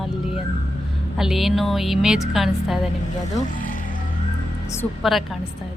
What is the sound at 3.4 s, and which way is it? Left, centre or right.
Speech, left.